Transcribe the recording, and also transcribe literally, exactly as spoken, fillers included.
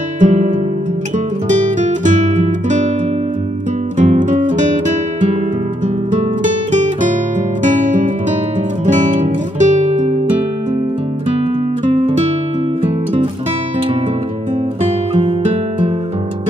(no speech)